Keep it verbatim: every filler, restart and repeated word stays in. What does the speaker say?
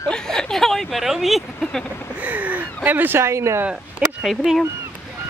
Ja, hoi, ik ben Romy. En we zijn uh, in Scheveningen.